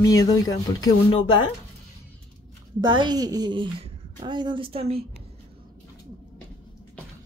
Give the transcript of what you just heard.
Miedo, oigan, porque uno va y... Ay, ¿dónde está mi?